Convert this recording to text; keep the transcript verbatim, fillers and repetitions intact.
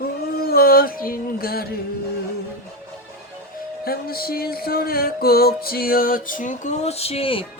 무엇인가를 당신 손에 꼭 쥐어주고 싶어.